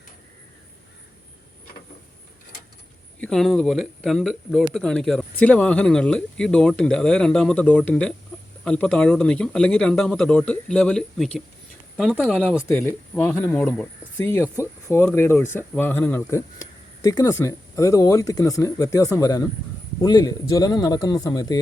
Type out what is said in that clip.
ഈ കാണുന്നത് പോലെ രണ്ട് ഡോട്ട് കാണിക്കാറുണ്ട്. ചില വാഹനങ്ങളിൽ ഈ ഡോട്ടിന്റെ, അതായത് രണ്ടാമത്തെ ഡോട്ടിന്റെ അല്പം താഴോട്ട് നിൽക്കും, അല്ലെങ്കിൽ രണ്ടാമത്തെ ഡോട്ട് ലെവൽ നിൽക്കും. തണുത്ത കാലാവസ്ഥയിൽ വാഹനം ഓടുമ്പോൾ CF4 grade ഒഴിച്ച വാഹനങ്ങൾക്ക് തിക്നെസ്സിന്, അതായത് ഓയിൽ തിക്നെസ്സിന് വ്യത്യാസം വരാനും ഉള്ളിൽ ജ്വലനം നടക്കുന്ന സമയത്ത്.